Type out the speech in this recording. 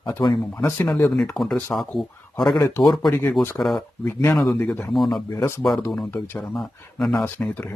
ಅಥವಾ ನಿಮ್ಮ ಮನಸ್ಸಿನಲ್ಲಿ ಅದನ್ನ ಇಟ್ಕೊಂಡ್ರೆ ಸಾಕು. ಹೊರಗಡೆ ತೋರ್ಪಡಿಕೆಗೋಸ್ಕರ ವಿಜ್ಞಾನದೊಂದಿಗೆ ಧರ್ಮವನ್ನ ಬೆರೆಸಬಾರದು ಅನ್ನುವಂಥ ವಿಚಾರನ ನನ್ನ ಸ್ನೇಹಿತರು.